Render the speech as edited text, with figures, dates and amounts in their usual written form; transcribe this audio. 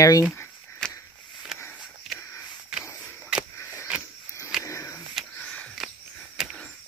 Sharing.